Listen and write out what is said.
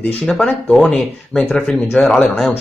Dei cinepanettoni, mentre il film in generale non è un